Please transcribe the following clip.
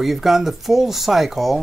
You've gone the full cycle.